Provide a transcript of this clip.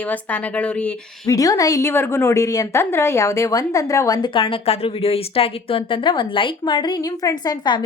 ದೇವಸ್ಥಾನಗಳು ರೀ. ವಿಡಿಯೋನ ಇಲ್ಲಿವರೆಗೂ ನೋಡಿರಿ ಅಂತಂದ್ರ ಯಾವುದೇ ಒಂದಂದ್ರ ಒಂದ್ ಕಾರಣಕ್ಕಾದ್ರೂ ವಿಡಿಯೋ ಇಷ್ಟ ಆಗಿತ್ತು ಅಂತಂದ್ರ ಒಂದ್ ಲೈಕ್ ಮಾಡ್ರಿ. ನಿಮ್ಮ friends and family.